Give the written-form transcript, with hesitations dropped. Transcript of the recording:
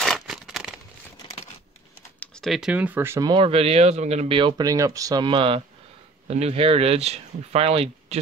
Stay tuned for some more videos. I'm going to be opening up some the new Heritage. We finally just